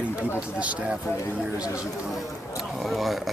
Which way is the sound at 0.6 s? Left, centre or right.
Centre.